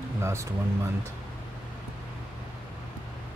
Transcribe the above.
Last 1 month.